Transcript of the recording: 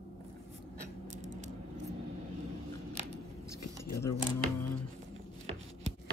Let's get the other one on.